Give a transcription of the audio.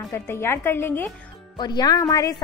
बनाकर तैयार कर लेंगे। और यहाँ हमारे।